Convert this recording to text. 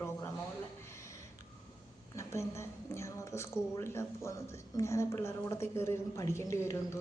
പ്രോഗ്രാമോ ഉള്ളത്. അപ്പം എന്താ ഞാൻ ഓർത്ത് സ്കൂളിലാണ് പോകുന്നത്, ഞാൻ ആ പിള്ളേരുടെ കൂട്ടത്തിൽ കയറിയിരുന്ന് പഠിക്കേണ്ടി വരുമെന്ന്.